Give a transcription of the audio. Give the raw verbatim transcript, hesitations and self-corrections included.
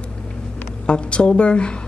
October.